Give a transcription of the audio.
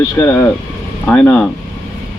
ఆయన.